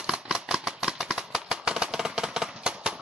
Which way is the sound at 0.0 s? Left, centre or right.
Centre.